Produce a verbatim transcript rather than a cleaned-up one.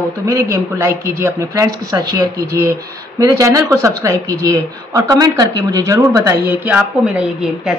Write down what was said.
तो मेरे गेम को लाइक कीजिए, अपने फ्रेंड्स के साथ शेयर कीजिए, मेरे चैनल को सब्सक्राइब कीजिए और कमेंट करके मुझे ज़रूर बताइए कि आपको मेरा ये गेम कैसा।